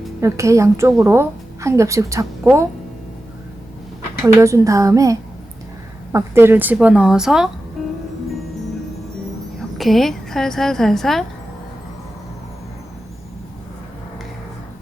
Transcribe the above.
이렇게 양쪽으로 한 겹씩 잡고 벌려준 다음에 막대를 집어넣어서 이렇게 살살살살.